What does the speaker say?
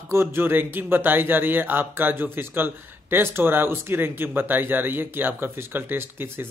आपको जो रैंकिंग बताई जा रही है, आपका जो फिजिकल टेस्ट हो रहा है उसकी रैंकिंग बताई जा रही है कि आपका फिजिकल टेस्ट किस।